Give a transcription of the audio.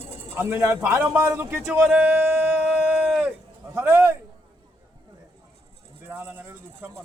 അന്ന് ഞാൻ പാരമ്പാരം ദുഃഖിച്ചു പോലെ. എന്തിനാണ് അങ്ങനെ ഒരു ദുഃഖം?